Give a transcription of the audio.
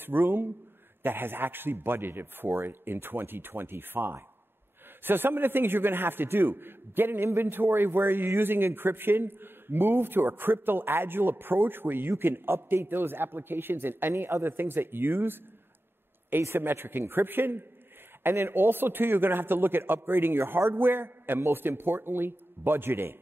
Room that has actually budgeted for it in 2025. So some of the things you're going to have to do, get an inventory of where you're using encryption, move to a CryptoAgile approach where you can update those applications and any other things that use asymmetric encryption. And then also, too, you're going to have to look at upgrading your hardware and, most importantly, budgeting.